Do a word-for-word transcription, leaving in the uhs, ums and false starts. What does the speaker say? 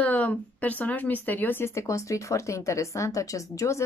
Personaj misterios este construit foarte interesant, acest Joseph.